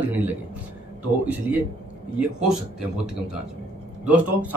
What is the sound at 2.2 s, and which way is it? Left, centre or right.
Speech, centre.